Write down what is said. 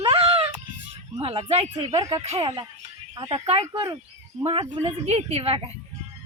मला जायचंय बरं का खायला. आता काय करू, मागूनच घेते बघा.